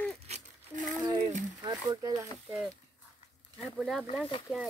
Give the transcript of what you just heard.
Ay, porque las poleras blancas que